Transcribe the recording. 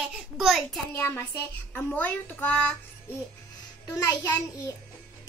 Gold ania, mahse a mawi lutuk a. Ih tunah hian ih.